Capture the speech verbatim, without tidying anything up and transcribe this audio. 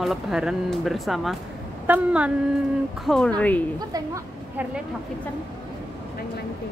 Lebaran bersama teman Kori. Aku tengok Harley Davidson. Leng leng.